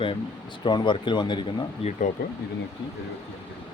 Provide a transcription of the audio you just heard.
Stone വർക്കിൽ വന്നിരിക്കുന്ന ഈ ടോപ്പ് 275 രൂപ.